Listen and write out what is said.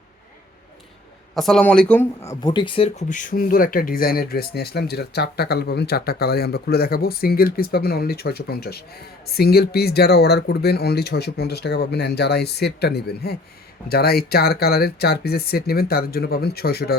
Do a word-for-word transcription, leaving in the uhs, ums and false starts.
আসসালামু আলাইকুম। বুটিক্সের খুব সুন্দর একটা ডিজাইনের ড্রেস নিয়ে আসলাম, যেটা চারটা কালার পাবেন। চারটা কালারই আমরা খুলে দেখাবো। সিঙ্গেল পিস পাবেন অনলি ছয়শো পঞ্চাশ। সিঙ্গেল পিস যারা অর্ডার করবেন অনলি ছয়শো পঞ্চাশ টাকা পাবেন। অ্যান্ড যারা এই সেটটা নেবেন, হ্যাঁ, যারা এই চার কালারের চার পিসের সেট নেবেন তাদের জন্য পাবেন ছয়শো টাকা।